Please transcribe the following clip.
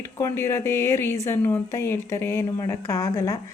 ಇಟ್ಕೊಂಡಿರೋದೇ reason ಅಂತ ಹೇಳ್ತಾರೆ. ಏನು ಮಾಡೋಕ್ಕಾಗಲ್ಲ.